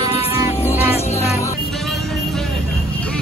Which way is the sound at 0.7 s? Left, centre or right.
Centre.